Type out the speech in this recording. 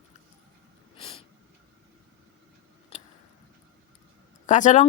কাঁচা লঙ্কা।